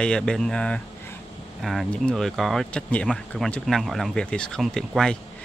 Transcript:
Bên những người có trách nhiệm, cơ quan chức năng họ làm việc thì không tiện quay.